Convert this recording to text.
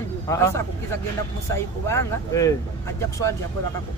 Tasobola kukkiriza kugenda ku musaayi kubanga ajja kuswala nti akwebakako.